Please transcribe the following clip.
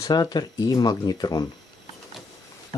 И магнетрон.